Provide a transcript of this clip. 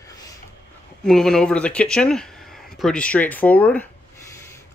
Moving over to the kitchen, pretty straightforward.